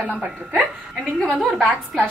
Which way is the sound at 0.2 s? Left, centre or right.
Right.